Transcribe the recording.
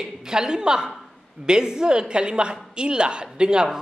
Kalimah, beza kalimah ilah dengan